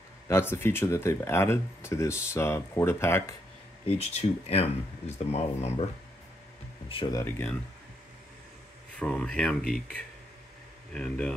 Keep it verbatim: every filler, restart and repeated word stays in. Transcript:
That's the feature that they've added to this uh, PortaPack. H two M is the model number. I'll show that again from HamGeek. And uh,